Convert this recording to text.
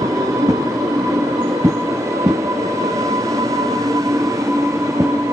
(no speech)